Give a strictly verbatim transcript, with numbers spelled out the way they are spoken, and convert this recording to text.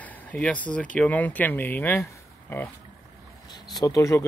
E essas aqui eu não queimei, né? Ó. Só tô jogando.